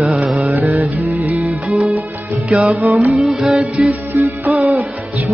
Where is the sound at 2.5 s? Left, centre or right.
Right.